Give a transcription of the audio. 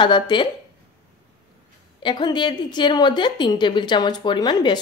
সাদা তেল। এখন দিয়ে দিচ্ছি এর মধ্যে 3 টেবিল চামচ পরিমাণ।